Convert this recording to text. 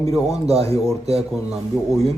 11'e 10 dahi ortaya konulan bir oyun.